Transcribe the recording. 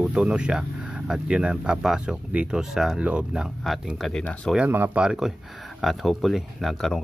Tutuno siya at yun ang papasok dito sa loob ng ating kadena. So yan mga pare ko, at hopefully nagkaroon.